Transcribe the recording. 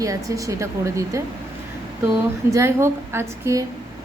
আছে সেটা করে দিতে। তো যাই হোক, আজকে।